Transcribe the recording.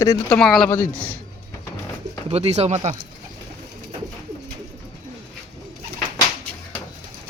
Rin ito mga kalapatids. Puti sa mata.